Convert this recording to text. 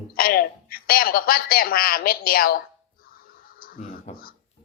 เออ แต้มกับฟันแต้ม 5 เม็ดเดียว นี่ครับ